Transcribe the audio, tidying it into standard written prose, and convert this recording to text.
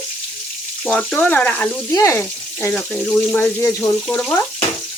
পটল আর আলু দিয়ে এই দেখো রুই মাছ দিয়ে ঝোল করব।